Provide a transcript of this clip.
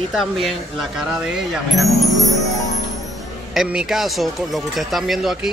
Y también la cara de ella, mira cómo. En mi caso, con lo que ustedes están viendo aquí.